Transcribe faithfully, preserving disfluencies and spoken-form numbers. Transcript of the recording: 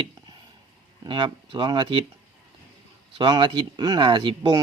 นะครับสองอาทิตย์ สองอาทิตย์มันน่าสิปง